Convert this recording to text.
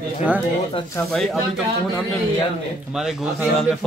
बहुत अच्छा भाई, अभी तो फोन हमने लिया नहीं। हमारे गोल खानदान में।